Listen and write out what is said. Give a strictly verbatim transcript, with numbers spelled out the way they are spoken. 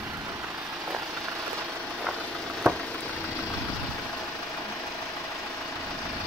(no speech)